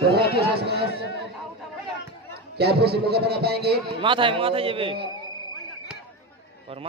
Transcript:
बहुत ही अच्छा स्मैश, क्या फिर से मौका बना पाएंगे? মাথায় মাথায় যাবে।